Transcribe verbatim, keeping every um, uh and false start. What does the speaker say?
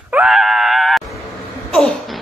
Oh.